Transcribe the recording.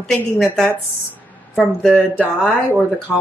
Thinking that that's from the dye or the